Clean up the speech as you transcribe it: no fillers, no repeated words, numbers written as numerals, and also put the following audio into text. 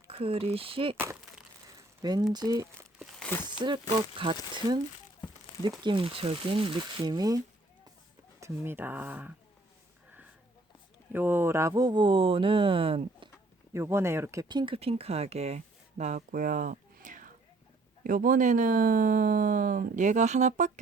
시크릿이 왠지 있을 것 같은 느낌적인 느낌이 듭니다. 요 라부부는 요번에 이렇게 핑크핑크하게 나왔고요. 요번에는 얘가 하나밖에